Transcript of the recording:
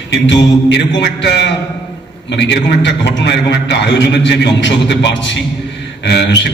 কিন্তু এরকম একটা ঘটনা, এরকম একটা আয়োজনের যে আমি অংশ হতে পারছি, সেটা।